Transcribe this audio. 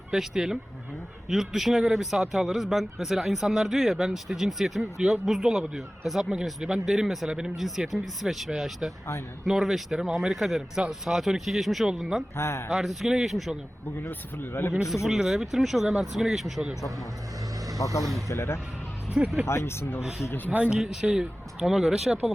5 diyelim. Yurt dışına göre bir saati alırız. Ben mesela insanlar diyor ya, ben işte cinsiyetim diyor buzdolabı diyor. Hesap makinesi diyor. Ben derim mesela benim cinsiyetim İsveç veya işte Norveç derim, Amerika derim. Saat 12 geçmiş olduğundan ertesi güne geçmiş oluyorum. Bugünü 0 lirayla bitirmiş Bugünü 0 liraya bitirmiş oluyorum. Ertesi güne geçmiş oluyorum. Çok mantıklı. Bakalım ülkelere. Hangisinde 12'yi geçmiş? Hangi şey ona göre şey yapalım.